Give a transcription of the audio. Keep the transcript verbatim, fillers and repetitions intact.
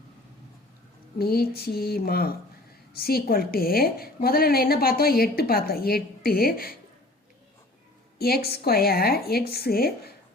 மீச்சிமா equal to முதல்ல நான் என்ன பார்த்தோம்? எட்டு பார்த்தோம். எட்டு X square x.